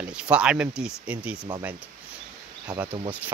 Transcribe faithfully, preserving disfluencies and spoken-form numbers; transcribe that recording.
Vor allem in, dies, in diesem Moment. Aber du musst